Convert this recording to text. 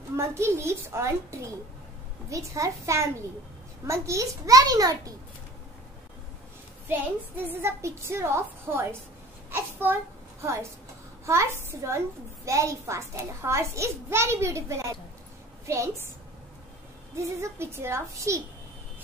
Monkey lives on tree with her family. Monkey is very naughty. Friends, this is a picture of horse. H for horse. Horse run very fast and horse is very beautiful. Friends, this is a picture of sheep.